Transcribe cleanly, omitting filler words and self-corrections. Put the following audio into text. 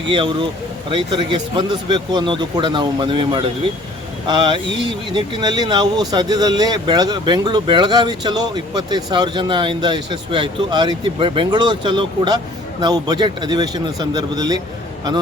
ಅವರು ರೈತರಿಗೆ ಸ್ಪಂದಿಸಬೇಕು ಅನ್ನೋದು ಕೂಡ ನಾವು ಮನವಿ ಮಾಡಿದ್ವಿ. ಈ ನಿಟ್ಟಿನಲ್ಲಿ ನಾವು ಸದ್ಯದಲ್ಲೇ ಬೆಳಗಾವಿ ಚಲೋ 25,000 ಜನ ಇಂದ ಯಶಸ್ವಿ ಆಯಿತು. ಆ ರೀತಿ ಬೆಂಗಳೂರು ಚಲೋ ಕೂಡ ನಾವು ಬಜೆಟ್ ಅಧಿವೇಶನದ ಸಂದರ್ಭದಲ್ಲಿ.